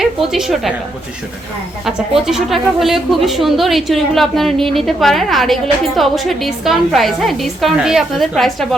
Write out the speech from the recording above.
2500 টাকা। হ্যাঁ, 2500 টাকা। আচ্ছা, 2500 টাকা হলে খুবই সুন্দর এই চুড়িগুলো আপনারা নিয়ে নিতে পারেন। আর এগুলো কিন্তু অবশ্যই ডিসকাউন্ট প্রাইস, হ্যাঁ, ডিসকাউন্ট দিয়ে আপনাদের প্রাইসটা।